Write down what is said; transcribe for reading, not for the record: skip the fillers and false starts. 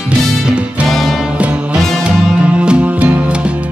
(no speech)